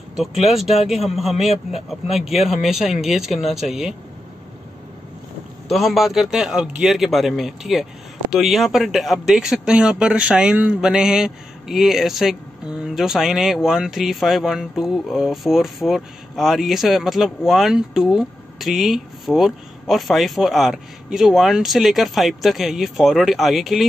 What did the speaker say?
तो क्लच डाल के हमें अपना गियर हमेशा इंगेज करना चाहिए। तो हम बात करते हैं अब गियर के बारे में, ठीक है। तो यहाँ पर आप देख सकते हैं यहाँ पर साइन बने हैं, ये ऐसे जो साइन है 1 3 5 1 2 4 4 R, ये सब मतलब 1 2 3 4 और 5 4 R। ये जो 1 से लेकर 5 तक है ये फॉरवर्ड आगे के लिए।